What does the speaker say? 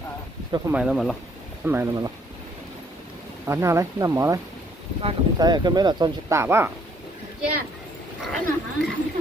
Cái không mày là mà lo, không mày là mà lo. À, nào lấy, nào mỏ lấy. Thấy cái mấy là con tạp á.